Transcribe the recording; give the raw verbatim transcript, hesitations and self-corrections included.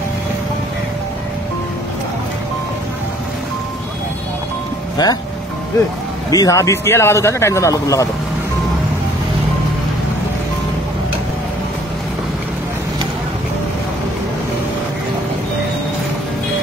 है बीस, हाँ बीस की है, लगा दो चाचा, टेंशन ना लो तुम, लगा दो।